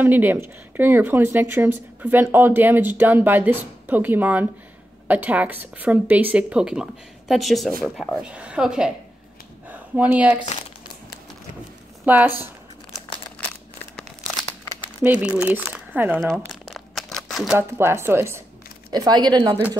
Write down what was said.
70 damage. During your opponent's next turns, prevent all damage done by this Pokemon attacks from basic Pokemon. That's just overpowered. Okay. 1EX. Last. Maybe least. I don't know. We got the Blastoise. If I get another